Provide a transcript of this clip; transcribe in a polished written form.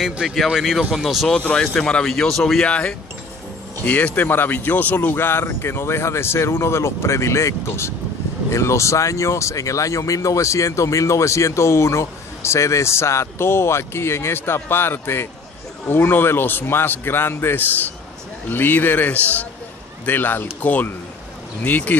Gente que ha venido con nosotros a este maravilloso viaje y este maravilloso lugar que no deja de ser uno de los predilectos. En el año 1900, 1901, se desató aquí en esta parte uno de los más grandes líderes del alcohol, Nicky.